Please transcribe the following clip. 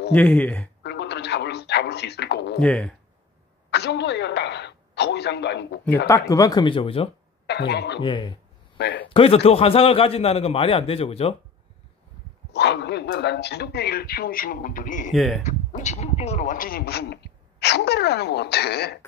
예, 예. 그런 것들은 잡을 수 있을 거고. 예. 그 정도예요, 딱. 더 이상도 아니고. 예, 딱 그만큼이죠, 그죠? 딱 그만큼. 예. 네. 거기서 더 환상을 가진다는 건 말이 안 되죠, 그죠? 아, 난 진돗개를 키우시는 분들이 예. 왜 진돗개를 완전히 무슨 숭배를 하는 것 같아.